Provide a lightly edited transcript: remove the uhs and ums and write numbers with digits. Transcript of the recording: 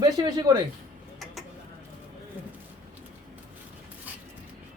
বেশি বেশি করে।